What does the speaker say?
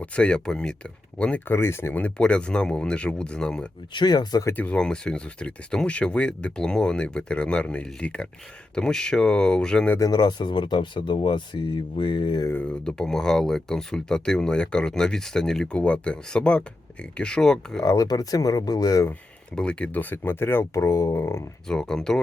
Оце я помітив. Вони корисні, вони поряд з нами, вони живуть з нами. Що я захотів з вами сьогодні зустрітись? Тому що ви дипломований ветеринарний лікар. Тому що вже не один раз я звертався до вас, і ви допомагали консультативно, як кажуть, на відстані лікувати собак, кішок. Але перед цим ми робили великий досить матеріал про зооконтроль.